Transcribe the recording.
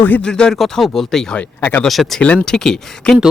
তৌহিদ হৃদয়ের কথাও বলতেই হয়, একাদশে ছিলেন ঠিকই, কিন্তু